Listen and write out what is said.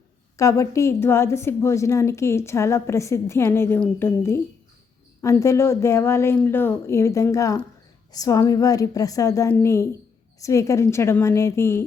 కాబట్టి ద్వాదశి భోజనానికి చాలా ప్రసిద్ధి అనేది ఉంటుంది. అంతలో దేవాలయంలో ఈ విధంగా స్వామివారి ప్రసాదాన్ని స్వీకరించడం అనేది.